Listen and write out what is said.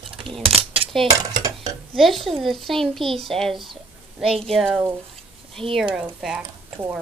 And this is the same piece as Lego Hero Factor.